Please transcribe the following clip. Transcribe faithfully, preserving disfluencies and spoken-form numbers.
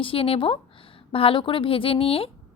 মিশিয়ে নেব। ভালো করে ভেজে নিয়ে।